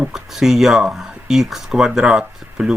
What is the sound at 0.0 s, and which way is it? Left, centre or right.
Speech, centre.